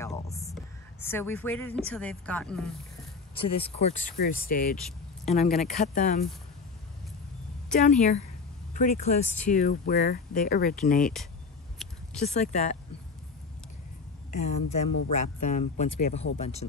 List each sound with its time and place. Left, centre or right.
0.0 s music: centre
1.0 s speech: centre
3.3 s speech: centre
8.7 s speech: left
12.2 s speech: left
14.5 s speech: left